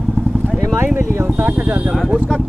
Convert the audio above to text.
EMI में लिया हूँ 60,000 जमा। उसका।